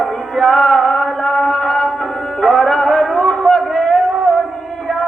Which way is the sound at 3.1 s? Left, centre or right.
Left.